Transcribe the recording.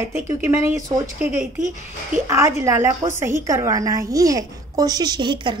थे, क्योंकि मैंने ये सोच के गई थी कि आज लाला को सही करवाना ही है, कोशिश यही करना।